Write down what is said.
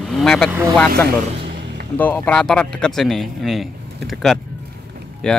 Mepet kuwacang lur. Untuk operator deket sini, ini dekat. Ya,